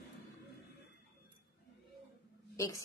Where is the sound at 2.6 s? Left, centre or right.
Centre.